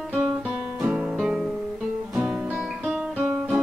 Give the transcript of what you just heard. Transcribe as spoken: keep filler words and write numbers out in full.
(no speech)